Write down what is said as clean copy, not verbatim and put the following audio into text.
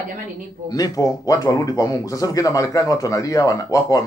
Jamani, nipo. Nipo, watu warudi kwa Mungu. Sasa hivi ukienda Marekani watu wanalia, wako.